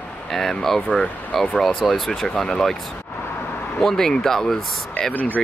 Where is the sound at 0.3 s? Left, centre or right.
Centre.